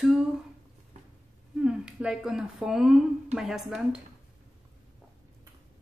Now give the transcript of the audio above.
Two, like on a phone, my husband.